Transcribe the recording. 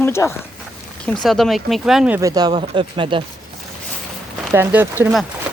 Mıcak. Kimse adama ekmek vermiyor bedava öpmeden. Ben de öptürmem.